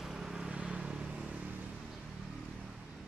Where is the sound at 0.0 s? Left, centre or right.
Centre.